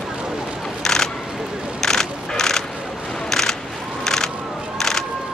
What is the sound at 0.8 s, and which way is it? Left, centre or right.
Single-lens reflex camera, centre.